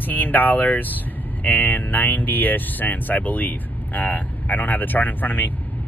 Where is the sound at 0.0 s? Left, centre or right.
Left.